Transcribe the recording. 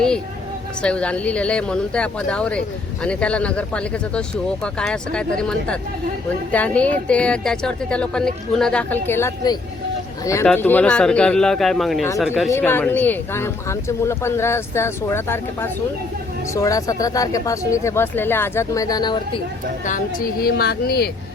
संविधान लिहिलेलं आहे म्हणून त्या पदावर आहे आणि त्याला नगरपालिकेचा तो शिवो का काय असं काहीतरी म्हणतात, पण त्यांनी ते त्याच्यावरती त्या लोकांनी गुन्हा दाखल केलाच नाही. आणि आमची ही आता तुम्हाला मागणी आहे. सरकारला काय मागणी आहे? सरकारची आमची ही काय मागणी मागणी आहे काय, आमचे मुलं 15-16 तारखेपासून, 16-17 तारखेपासून इथे बसलेले आझाद मैदानावरती. तर आमची ही मागणी आहे.